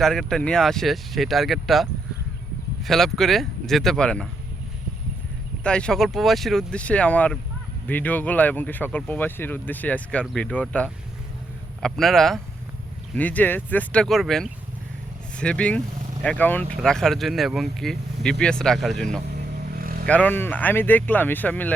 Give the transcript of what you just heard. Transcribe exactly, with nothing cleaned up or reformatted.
টার্গেটটা নিয়ে আসে, সেই টার্গেটটা ফিল আপ করে যেতে পারে না। তাই সকল প্রবাসীর উদ্দেশ্যে আমার ভিডিওগুলো এবং কি সকল প্রবাসীর উদ্দেশ্যে আজকের ভিডিওটা, আপনারা নিজে চেষ্টা করবেন সেভিং অ্যাকাউন্ট রাখার জন্য এবং কি ডিপিএস রাখার জন্য। কারণ আমি দেখলাম হিসাব মিলে।